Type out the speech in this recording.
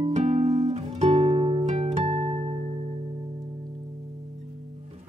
(no speech)